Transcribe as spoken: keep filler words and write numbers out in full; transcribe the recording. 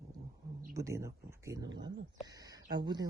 в будинок вкинула. Ну, а в будинок.